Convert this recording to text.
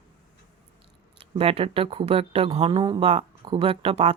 ব্যাটারটা খুব একটা ঘন বা খুব একটা পাতলা।